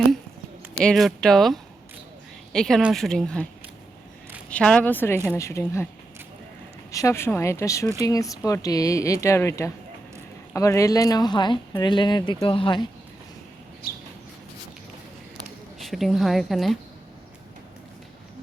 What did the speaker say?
এই রোডটাও, এখানেও শুটিং হয়, সারা বছর এখানে শুটিং হয় সব সময়। এটা শুটিং স্পটই, এটা আর ওইটা। আবার রেল লাইনেও হয়, রেল লাইনের দিকেও হয়, শুটিং হয় এখানে।